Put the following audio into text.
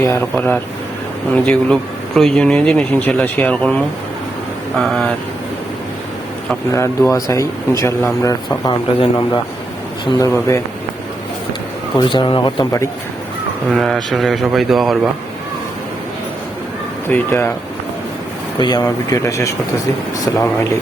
Share করার, মানে যেগুলো প্রয়োজনীয় জিনিস ইনশাল্লাহ শেয়ার করবো। আর আপনারা দোয়া চাই ইনশাল্লাহ আমরা ফার্মটা যেন আমরা সুন্দরভাবে পরিচালনা করতে পারি। আপনারা আসলে সবাই দোয়া করবা। তো এটা কই আমার ভিডিওটা শেষ করতেছি। আসসালামু আলাইকুম।